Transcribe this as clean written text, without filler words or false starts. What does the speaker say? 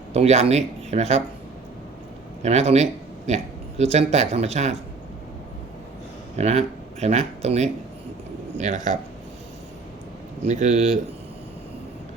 ตรงยันนี้เห็นไหมครับ เห็นไหมตรงนี้เนี่ยคือเส้นแตกธรรมชาติ เห็นไหมเห็นไหมตรงนี้ นี่แหละครับ นี่คือ